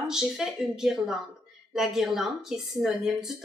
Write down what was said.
J'ai fait une guirlande. La guirlande qui est synonyme du